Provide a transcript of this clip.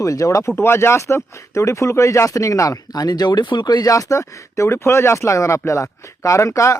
होईल. जेवढा फुटवा जास्त तेवढी फुलकळी जास्त निघणार आणि जेवढी फुलकळी जास्त तेवढी फळं जास्त लागणार आपल्याला. कारण का?